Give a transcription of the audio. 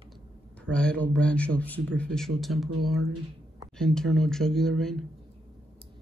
Parietal branch of superficial temporal artery, internal jugular vein.